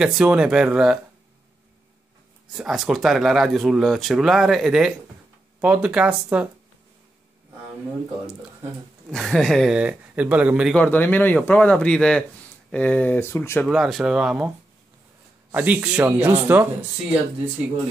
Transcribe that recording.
Applicazione per ascoltare la radio sul cellulare ed è podcast. Ah, non me lo ricordo. È il bello che non mi ricordo nemmeno io. Prova ad aprire sul cellulare, ce l'avevamo. Addiction, sì, giusto? Anche. Sì, quello lì.